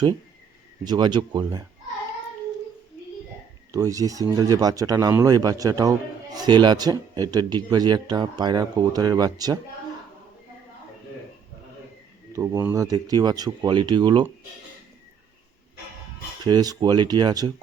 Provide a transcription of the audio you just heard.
যোগাযোগ করবে। তো এই যে সিঙ্গেল যে বাচ্চাটা নামলো, এই বাচ্চাটাও সেল আছে। এটা ডিগবাজি একটা পায়রা কবুতরের বাচ্চা। তো বন্ধুরা দেখতেই পাচ্ছ কোয়ালিটিগুলো ফ্রেশ কোয়ালিটি আছে।